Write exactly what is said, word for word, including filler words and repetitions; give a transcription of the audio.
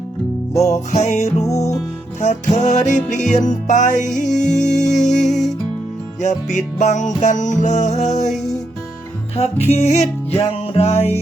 บอกให้รู้ถ้าเธอได้เปลี่ยนไป อย่าปิดบังกันเลย ถ้าคิดอย่างไร